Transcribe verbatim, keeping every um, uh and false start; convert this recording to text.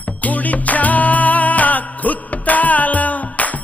குளிச்சா குத்தாலம்.